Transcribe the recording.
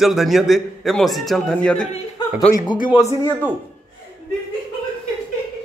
चल धनिया दे, ए मौसी चल धनिया दे। तो इग्गू की मौसी नहीं है तू?